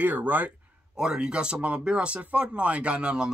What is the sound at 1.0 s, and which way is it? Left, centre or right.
Speech, centre.